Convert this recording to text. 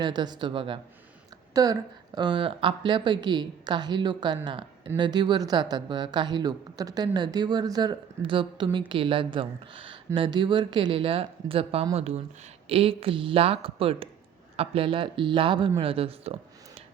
मिळत असतो बघा. तर आपल्यापैकी काही लोकांना नदीवर जातात बघा काही लोक, तर त्या नदीवर जर जप तुम्ही केलात जाऊन, नदीवर केलेल्या जपामधून 1 लाख पट आपल्याला लाभ मिळत असतो.